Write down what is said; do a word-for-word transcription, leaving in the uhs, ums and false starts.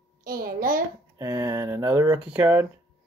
And another. And another rookie card.